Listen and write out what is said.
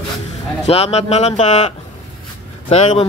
Selamat malam, Pak. Saya